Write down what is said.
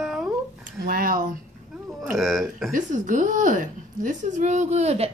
Wow. What? This is good. This is real good.